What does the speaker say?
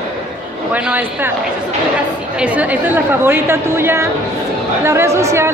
Bueno, esta es la favorita tuya. La red social.